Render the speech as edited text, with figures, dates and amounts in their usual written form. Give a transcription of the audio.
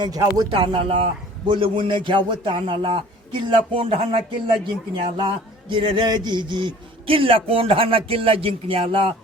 घ्यावं तानाला, बोलवून घ्यावं तानाला, किल्ला कोंढाणा किल्ला जिंकण्याला, गिर जी जी, किल्ला कोंढाणा किल्ला जिंकण्याला.